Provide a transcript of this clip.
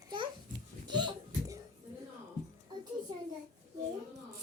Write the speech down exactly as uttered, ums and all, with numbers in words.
Gel. Otur sen de. Yere.